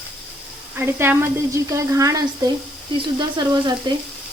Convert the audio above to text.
आणि त्यामध्ये जी काय घाण असते ती सुद्धा सर्व जाते.